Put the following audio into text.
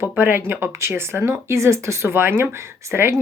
Попередньо обчислено із застосуванням середньої.